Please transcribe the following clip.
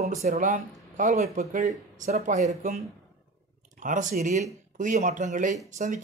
ஒன்று சேரலாம். கால் வாய்ப்புகள் சிறப்பாக இருக்கும். அரசியலில் புதிய மாற்றங்களை சந்திக்க.